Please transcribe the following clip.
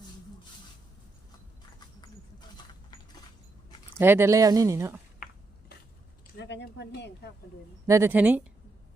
ได้แต่แล้วนี่นี่เนาะ แล้วก็ยังพ่นแห้งเข้ากันเลย ได้แต่เท่านี้